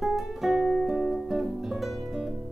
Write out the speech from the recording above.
(no speech)